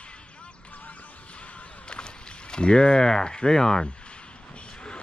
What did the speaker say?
Yeah, stay on.